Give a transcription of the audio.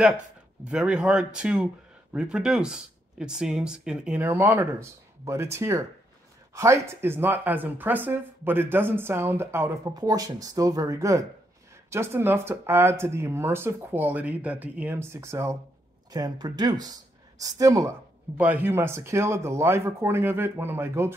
Depth, very hard to reproduce, it seems, in in-ear monitors, but it's here. Height is not as impressive, but it doesn't sound out of proportion. Still very good. Just enough to add to the immersive quality that the EM6L can produce. Stimula by Hugh Masekela, the live recording of it, one of my go-to